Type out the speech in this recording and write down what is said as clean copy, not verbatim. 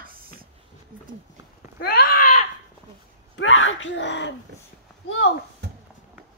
Whoa!